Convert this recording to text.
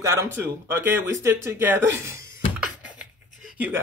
Got them too. Okay, we stick together. You got.